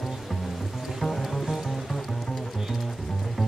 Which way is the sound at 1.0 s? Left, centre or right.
Centre.